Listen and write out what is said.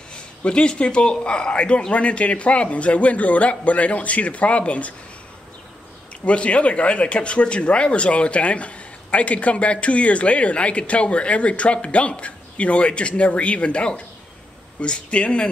With these people, I don't run into any problems. I windrow it up, but I don't see the problems. With the other guy that kept switching drivers all the time, I could come back 2 years later and I could tell where every truck dumped. You know, it just never evened out. It was thin